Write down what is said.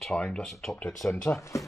times. That's at top dead center.